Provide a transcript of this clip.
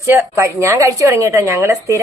ഞാൻ കഴിച്ചു തുടങ്ങിട്ടോ. ഞങ്ങള് സ്ഥിരം.